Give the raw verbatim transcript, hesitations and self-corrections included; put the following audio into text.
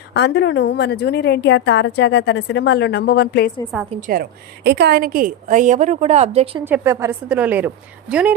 అందులోనూ మన జూనియర్ ఎన్టీఆర్ తాజాగా తన సినిమాల్లో నంబర్ వన్ ప్లేస్ని సాధించారు. ఇక ఆయనకి ఎవరు కూడా అబ్జెక్షన్ చెప్పే పరిస్థితిలో లేరు. జూనియర్.